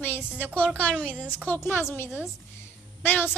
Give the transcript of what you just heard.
Size korkar mıydınız, korkmaz mıydınız? Ben olsam